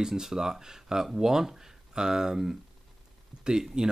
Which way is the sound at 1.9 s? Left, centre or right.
Right.